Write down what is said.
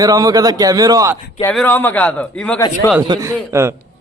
આમ કરતા કેમેરો આમ મકા હતો ઈ મકા.